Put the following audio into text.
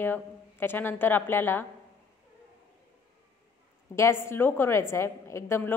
त्याच्यानंतर आपल्याला गॅस लो करायचा आहे, एकदम लो.